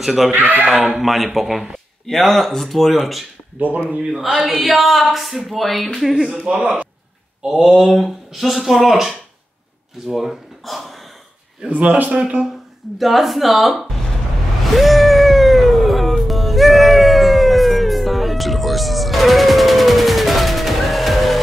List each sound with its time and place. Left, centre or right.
0.0 s speech: centre
0.3 s speech: right
0.9 s speech: centre
2.0 s speech: centre
3.5 s speech: right
4.1 s speech: centre
6.4 s a man's voice: right
7.4 s speech: centre
7.8 s speech: centre
11.7 s a man's voice: right
12.9 s speech: centre
14.8 s music: centre